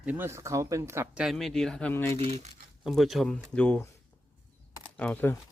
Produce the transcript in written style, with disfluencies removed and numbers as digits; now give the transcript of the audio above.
ในเมื่อเขาเป็นสัตว์ใจไม่ดีแล้วทำไงดีท่านผู้ชมดู เอาเถอะ